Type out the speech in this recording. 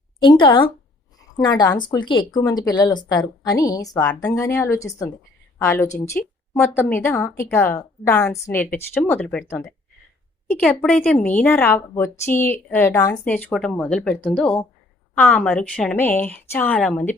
ఇంకా నా డాన్స్ స్కూల్కి ఎక్కువ మంది పిల్లలు వస్తారు అని స్వార్థంగానే ఆలోచిస్తుంది. ఆలోచించి మొత్తం మీద ఇక డాన్స్ నేర్పించడం మొదలు పెడుతుంది. ఇక ఎప్పుడైతే మీనా వచ్చి డాన్స్ నేర్చుకోవటం మొదలు పెడుతుందో ఆ మరుక్షణమే చాలామంది.